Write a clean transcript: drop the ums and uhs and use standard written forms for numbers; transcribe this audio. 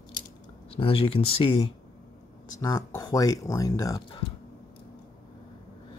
So now as you can see, it's not quite lined up.